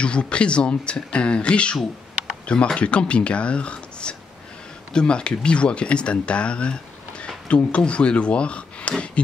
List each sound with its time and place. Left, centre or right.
0.0 s speech: left